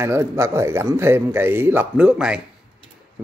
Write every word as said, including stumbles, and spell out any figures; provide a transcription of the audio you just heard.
Nữa chúng ta có thể gắn thêm cái lọc nước này.